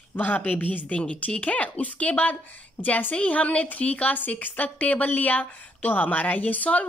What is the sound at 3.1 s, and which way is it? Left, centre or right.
A woman's voice, left.